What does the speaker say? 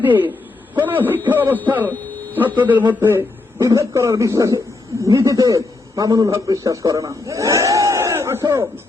কোন শিক্ষা ব্যবস্থার ছাত্রদের মধ্যে বিভেদ করার বিশ্বাস নীতিতে মামুনুল হক বিশ্বাস করে না। আসো।